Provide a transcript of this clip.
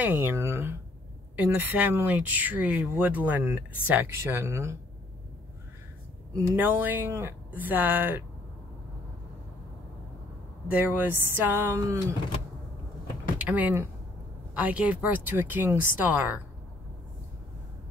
In the family tree woodland section, knowing that there was some, I mean, I gave birth to a king star.